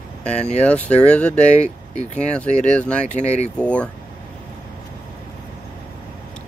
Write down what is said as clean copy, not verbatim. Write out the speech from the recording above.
And yes, there is a date. You can see it is 1984.